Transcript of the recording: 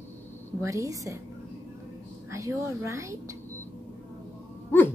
What is it? Are you all right?